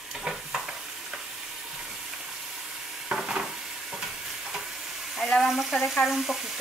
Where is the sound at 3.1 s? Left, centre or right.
Centre.